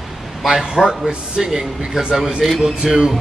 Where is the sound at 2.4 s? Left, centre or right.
Centre.